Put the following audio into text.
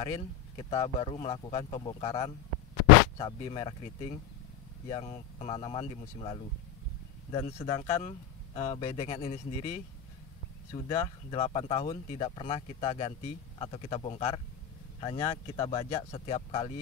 Kemarin kita baru melakukan pembongkaran cabai merah keriting yang penanaman di musim lalu. Dan sedangkan bedengan ini sendiri sudah 8 tahun tidak pernah kita ganti atau kita bongkar, hanya kita bajak setiap kali.